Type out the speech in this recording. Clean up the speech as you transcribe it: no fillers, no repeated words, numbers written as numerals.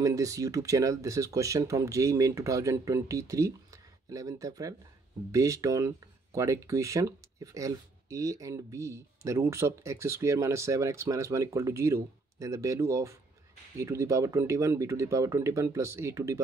In this YouTube channel. This is question from JEE Main 2023, 11th April, based on quadratic equation. If a and b the roots of x square minus 7x minus 1 equal to 0, then the value of a to the power 21, b to the power 21 plus a to the